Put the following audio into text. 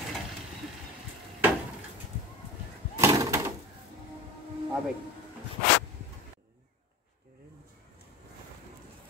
ఆపేయ్.